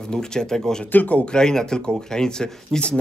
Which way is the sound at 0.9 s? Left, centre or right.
Left.